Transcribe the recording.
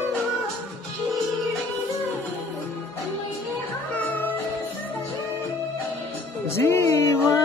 जीवन।